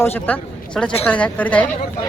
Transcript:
पाहू शकता, सडं चेक करीत आहेत.